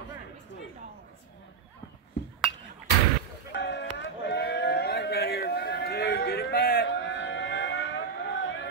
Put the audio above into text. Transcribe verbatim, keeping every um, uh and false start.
Get it back right here, two. Get it back.